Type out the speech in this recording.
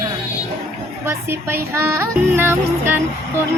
ว่าสิไปหานำกันคน